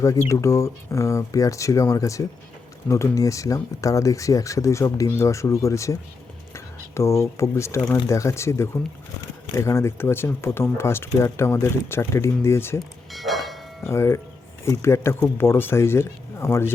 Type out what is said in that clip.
পাখির দুটো পেয়ার ছিল আমার কাছে, নতুন নিয়ে এসেছিলাম। তারা দেখছি একসাথেই সব ডিম দেওয়া শুরু করেছে। তো প্রোগ্রেসটা আপনাদের দেখাচ্ছি, দেখুন। এখানে দেখতে পাচ্ছেন প্রথম ফার্স্ট পেয়ারটা আমাদের 4টে ডিম দিয়েছে। আর এই পেয়ারটা খুব বড় সাইজের। আমার যে